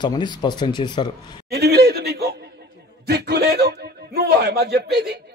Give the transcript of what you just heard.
స్పష్టం చేశారు. తెలివి లేదు నీకు, దిక్కు లేదు, నువ్వా మాకు చెప్పేది?